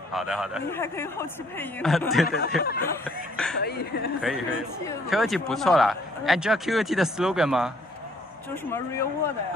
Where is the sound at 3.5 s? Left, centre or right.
Left.